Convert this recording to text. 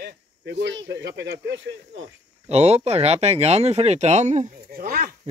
Pegou, já pegaram peixe? Não. Opa, já pegamos e fritamos. Já?